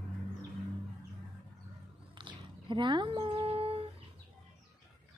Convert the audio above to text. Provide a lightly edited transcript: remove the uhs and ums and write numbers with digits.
Ramu.